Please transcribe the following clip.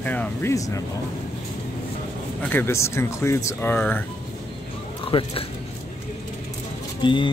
Pound, reasonable. Okay, this concludes our quick bean.